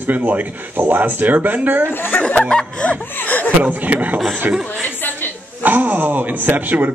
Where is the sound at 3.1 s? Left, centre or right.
Left.